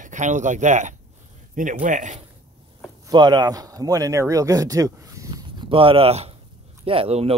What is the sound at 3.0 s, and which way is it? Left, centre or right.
Speech, centre.